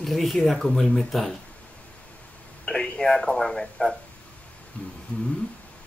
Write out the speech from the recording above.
Rígida como el metal. Rígida como el metal. Ujú.